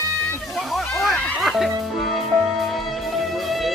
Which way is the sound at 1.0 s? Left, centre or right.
Centre.